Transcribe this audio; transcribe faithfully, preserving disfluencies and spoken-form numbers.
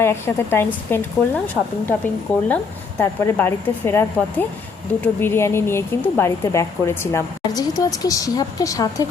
একসাথে time spend করলাম, shopping topping করলাম। তারপরে বাড়িতে ফেরার পথে দুটো বিরিয়ানি নিয়ে কিন্তু বাড়িতে ব্যাক করেছিলাম। আর যেহেতু আজকে শিহাবকে সাথে।